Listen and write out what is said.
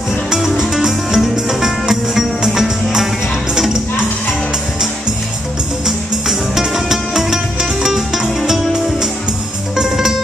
(no speech)